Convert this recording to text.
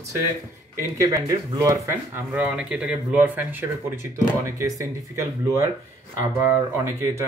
হচ্ছে এনকে ব্র্যান্ডের blower fan. আমরা অনেকে এটাকে ব্লোয়ার ফ্যান হিসেবে পরিচিত, অনেকে সেন্ট্রিফিউগাল ব্লোয়ার, আবার অনেকে এটা